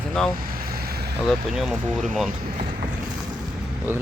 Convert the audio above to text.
Оригінал, але по ньому був ремонт.